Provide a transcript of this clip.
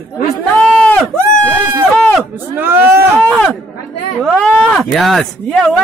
Vishnu Vishnu Vishnu. Yes. ये हुआ।